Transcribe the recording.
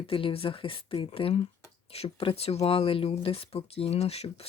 Жителів захистити, щоб працювали люди спокійно, щоб